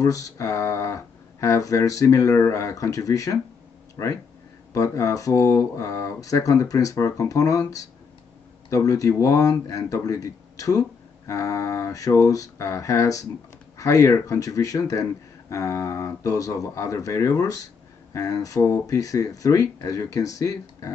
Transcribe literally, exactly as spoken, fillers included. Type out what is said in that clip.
Uh, have very similar uh, contribution, right? But uh, for uh, second principal components, W D one and W D two uh, shows uh, has higher contribution than uh, those of other variables. And for P C three, as you can see, uh,